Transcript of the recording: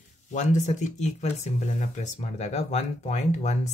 ಒಂದು ಸತಿ equal ಸಿಂಬಲನ್ನು press ಮಾಡಿದಾಗ 1.1.